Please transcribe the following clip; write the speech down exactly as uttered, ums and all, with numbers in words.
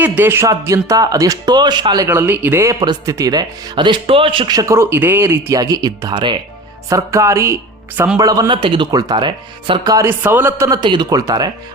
ದೇಶಾದ್ಯಂತ ಅದೆಷ್ಟೋ ಶಾಲೆಗಳಲ್ಲಿ ಇದೇ ಪರಿಸ್ಥಿತಿ ಇದೆ, ಅದೆಷ್ಟೋ ಶಿಕ್ಷಕರು ಇದೇ ರೀತಿಯಾಗಿ ಇದ್ದಾರೆ. ಸರ್ಕಾರಿ ಸಂಬಳವನ್ನು ತೆಗೆದುಕೊಳ್ತಾರೆ, ಸರ್ಕಾರಿ ಸವಲತ್ತನ್ನು ತೆಗೆದುಕೊಳ್ತಾರೆ.